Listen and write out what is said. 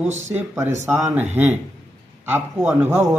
से परेशान हैं, आपको अनुभव हो।